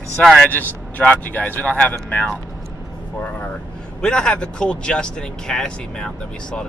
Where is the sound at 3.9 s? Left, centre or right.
Centre.